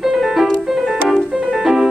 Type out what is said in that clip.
(no speech)